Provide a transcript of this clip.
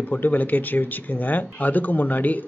போட்டு விளக்கேற்றி வச்சுக்கோங்க. அதுக்கு முன்னாடி